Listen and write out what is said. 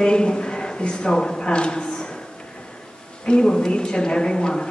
Bestowed upon us. Be with each and every one of